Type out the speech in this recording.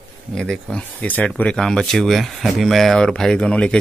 ये देखो, ये साइड पूरे काम बचे हुए हैं। अभी मैं और भाई दोनों लेके।